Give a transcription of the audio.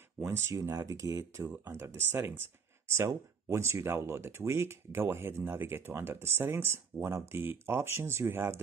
once you navigate to under the settings. So once you download the tweak, go ahead and navigate to under the settings. One of the options you have